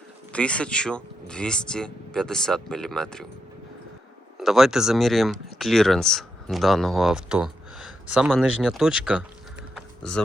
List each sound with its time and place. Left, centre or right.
0.3 s speech: centre
4.4 s speech: centre
9.7 s typing: centre